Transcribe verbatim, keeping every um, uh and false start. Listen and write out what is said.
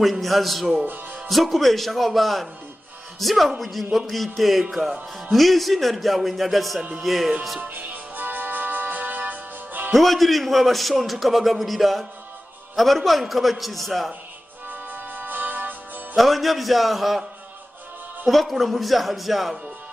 Nyazo zo kubeshaho abandi, zibaha ubugingo bw'iteka mu izina ryawe Nyagasani Yezu. Wagiriye impuhwe abashonje ukabagaburira, abarwayi ukabakiza, abanyabyaha ubakura mu byaha byabo.